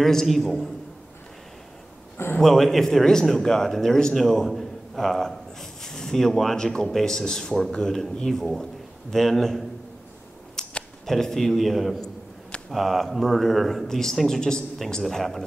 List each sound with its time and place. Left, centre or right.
0.0 s speech: centre
2.4 s speech: centre
10.6 s a sound: centre
11.1 s speech: centre
12.0 s a sound: centre
12.6 s speech: centre